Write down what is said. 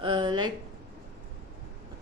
Like.